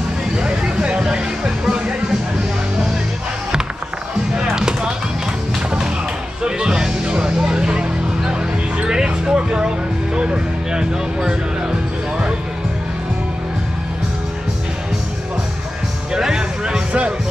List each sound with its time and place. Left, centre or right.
0.4 s music: centre
4.4 s music: centre
6.4 s music: centre
8.8 s a sound: centre
10.1 s music: centre
16.1 s music: centre